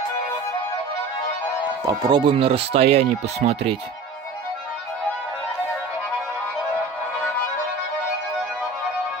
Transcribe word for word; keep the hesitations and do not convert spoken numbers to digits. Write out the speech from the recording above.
Попробуем на расстоянии посмотреть.